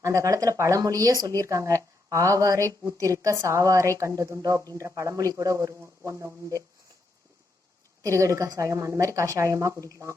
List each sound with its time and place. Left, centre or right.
0.0 s a woman's voice: right
8.0 s a woman's voice: right